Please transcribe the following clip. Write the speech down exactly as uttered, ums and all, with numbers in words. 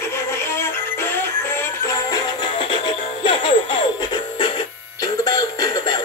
Yo ho ho! Jingle bells, jingle bells.